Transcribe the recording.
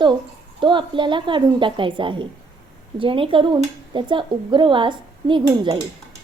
तो आपल्याला काढून टाकायचा आहे, जेणेकरून त्याचा उग्र वास निघून जाईल.